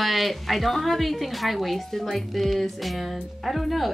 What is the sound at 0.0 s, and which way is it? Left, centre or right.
Speech, centre.